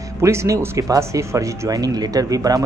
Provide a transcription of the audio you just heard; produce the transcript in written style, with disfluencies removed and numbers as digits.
Police ने उसके पास से फर्जी ज्वाइनिंग लेटर भी बरामद।